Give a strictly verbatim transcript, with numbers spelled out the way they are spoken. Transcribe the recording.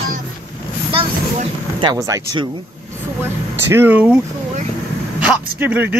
That was four. That was like two. Four. Two. Four. Hop, skip.